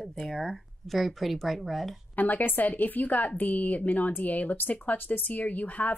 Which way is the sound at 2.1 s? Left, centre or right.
Left.